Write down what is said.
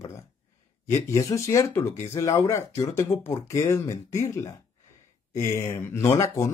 ¿Verdad? Y eso es cierto, lo que dice Laura, yo no tengo por qué desmentirla. No la conozco.